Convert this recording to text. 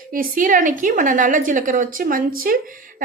ఈ సీరానికి మన నల్ల జీలకర్ర వచ్చి మంచి